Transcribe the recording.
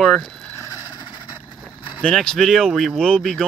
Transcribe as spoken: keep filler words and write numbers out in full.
For the next video, we will be going.